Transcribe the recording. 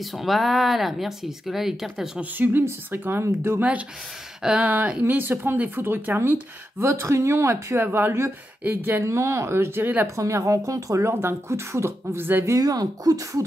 Voilà, merci, parce que là, les cartes, elles sont sublimes, ce serait quand même dommage. Mais se prendre des foudres karmiques, votre union a pu avoir lieu également, je dirais, la première rencontre lors d'un coup de foudre. Vous avez eu un coup de foudre.